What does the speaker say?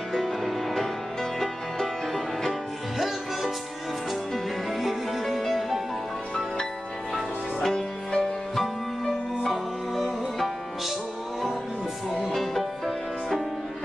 The heavens give to me. You are so beautiful.